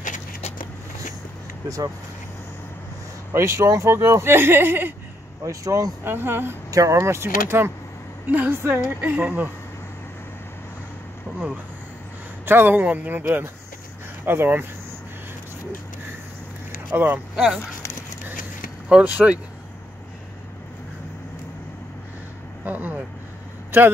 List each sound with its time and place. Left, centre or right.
3.3 s speech: right
5.4 s speech: right
6.0 s speech: right
6.7 s speech: right
7.0 s speech: right
12.4 s speech: right
16.9 s speech: right
18.9 s speech: centre
22.7 s vehicle: right
23.7 s speech: right